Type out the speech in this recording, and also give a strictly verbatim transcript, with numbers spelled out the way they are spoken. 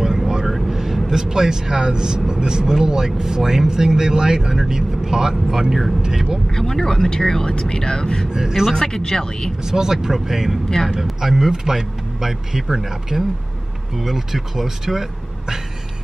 Boiling water. This place has this little like flame thing they light underneath the pot on your table. I wonder what material it's made of. It, it looks like a jelly. It smells like propane, yeah. Kind of. I moved my, my paper napkin a little too close to it.